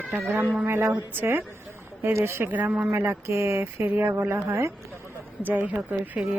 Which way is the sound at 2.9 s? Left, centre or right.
Right.